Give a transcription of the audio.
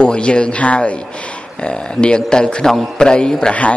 យើងហើយ។ នាងទៅក្នុងព្រៃប្រហែល